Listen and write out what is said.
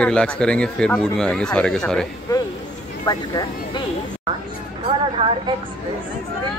Relax करेंगे, फिर mood में आएंगे सारे के सारे। 23:20 धौलाधार एक्सप्रेस।